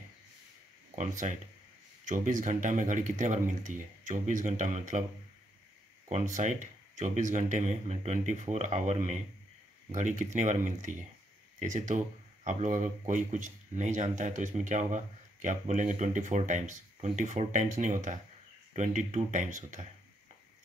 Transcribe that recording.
कॉन्साइट 24 घंटा में घड़ी कितने बार मिलती है? 24 घंटा मतलब कॉन्साइट 24 घंटे में 24 आवर में घड़ी कितनी बार मिलती है? जैसे तो आप लोग अगर कोई कुछ नहीं जानता है तो इसमें क्या होगा कि आप बोलेंगे 24 टाइम्स। 24 टाइम्स नहीं होता है, 22 टाइम्स होता है।